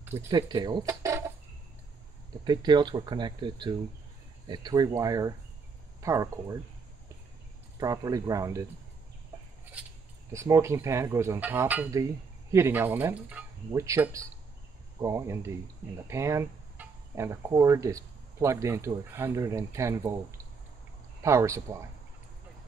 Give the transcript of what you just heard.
With pigtails. The pigtails were connected to a 3-wire power cord, properly grounded. The smoking pan goes on top of the heating element. Wood chips go in the pan, and the cord is plugged into a 110 volt power supply.